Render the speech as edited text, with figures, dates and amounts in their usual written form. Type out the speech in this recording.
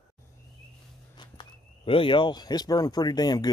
Well, y'all, it's burning pretty damn good.